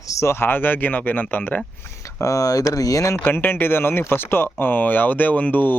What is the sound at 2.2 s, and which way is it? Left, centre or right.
Speech, left.